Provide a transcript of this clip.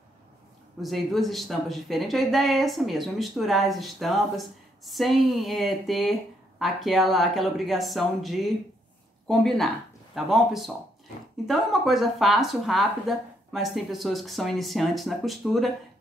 Usei duas estampas diferentes. A ideia é essa mesmo, é misturar as estampas sem ter aquela obrigação de combinar, tá bom, pessoal? Então é uma coisa fácil, rápida, mas tem pessoas que são iniciantes na costura.